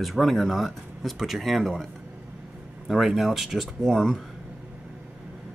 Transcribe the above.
Is running or not is put your hand on it. Now right now it's just warm.